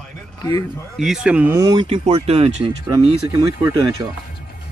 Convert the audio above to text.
Que isso é muito importante, gente. Pra mim isso aqui é muito importante, ó.